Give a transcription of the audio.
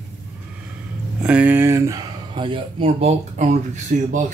And I got more bulk. I don't know if you can see the box.